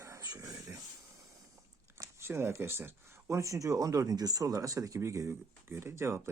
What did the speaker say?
Şöyle. Şimdi arkadaşlar 13. ve 14. sorular aşağıdaki bilgiye göre cevaplayın.